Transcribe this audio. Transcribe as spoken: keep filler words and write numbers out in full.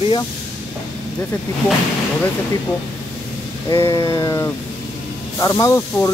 De ese tipo o de ese tipo, eh, armados por